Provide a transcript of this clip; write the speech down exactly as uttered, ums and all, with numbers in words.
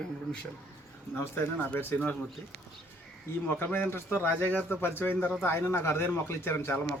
రెండు నిమిషాలు. నమస్తే అండి, నా పేరు శ్రీనివాసమూర్తి. ఈ మొక్కల మీద ఇంట్రెస్ట్తో రాజా గారితో పరిచయం అయిన తర్వాత ఆయన నాకు అరుదైన మొక్కలు ఇచ్చారండి, చాలా మొక్కలు.